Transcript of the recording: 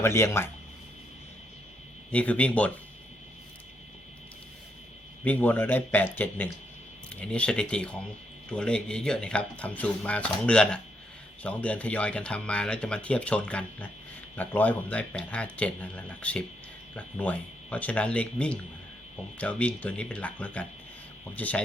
มาเรียงใหม่ นี่คือวิ่งบน วิ่งบนเราได้ 871 อันนี้สถิติของตัวเลขเยอะๆนะครับทำสูตรมา 2 เดือนอ่ะ 2 เดือนทยอยกันทำมาแล้วจะมาเทียบชนกันนะ หลักร้อยผมได้ 857นั่นแหละหลัก 10 หลักหน่วย เพราะฉะนั้นเลขวิ่ง ผมจะวิ่งตัวนี้เป็นหลักแล้วกัน ผมจะใช้